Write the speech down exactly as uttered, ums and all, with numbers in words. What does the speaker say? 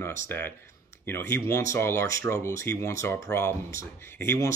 Us that, you know, he wants all our struggles. He wants our problems. And he wants